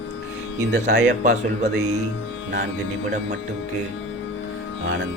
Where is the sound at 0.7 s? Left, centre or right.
Right.